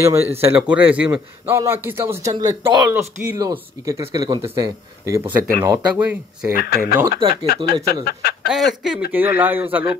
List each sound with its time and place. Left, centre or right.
0.0 s a man's voice: centre
6.5 s speech: left
7.0 s speech: centre
7.4 s speech: left
8.5 s a man's voice: centre